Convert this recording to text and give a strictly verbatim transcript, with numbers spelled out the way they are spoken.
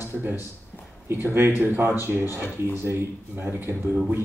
Masterless. He conveyed to the concierge that he is a mannequin with a.